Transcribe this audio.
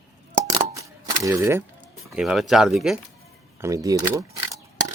ধীরে ধীরে এভাবে চারদিকে আমি দিয়ে দেবো।